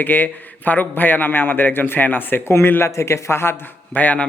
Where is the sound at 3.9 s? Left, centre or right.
Left.